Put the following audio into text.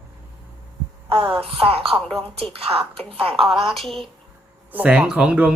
แสงของดวงจิตค่ะ เป็นแสงออร่าที่ แสงของดวง